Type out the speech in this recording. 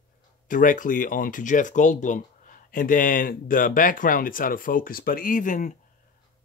directly onto Jeff Goldblum. And then the background, it's out of focus. But even